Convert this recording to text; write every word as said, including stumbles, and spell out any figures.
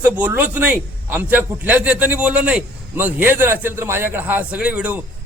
असं बोललोच नाही, आमच्या कुठल्याच नेत्यांनी बोललो नाही. मग हे जर असेल तर माझ्याकडे हा सगळे व्हिडिओ.